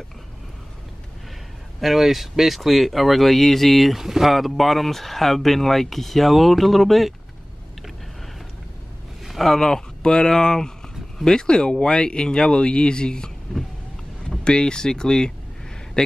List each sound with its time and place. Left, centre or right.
1.8 s speech: centre
9.2 s a sound: centre
9.6 s speech: centre
14.4 s speech: left